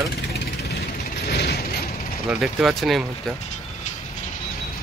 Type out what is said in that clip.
আপনারা দেখতে পাচ্ছেন এই মুহূর্তে।